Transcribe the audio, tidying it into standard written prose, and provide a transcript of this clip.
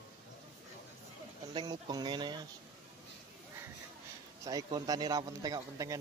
Penting mubeng ngene, Mas. Saiki konten ora penting kok penting.